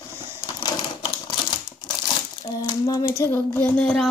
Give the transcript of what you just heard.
Mamy tego generała.